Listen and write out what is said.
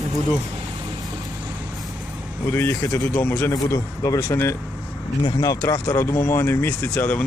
І буду їхати додому. Вже не буду. Добре, що не гнав трактора, думав, мова не вміститься, але вони.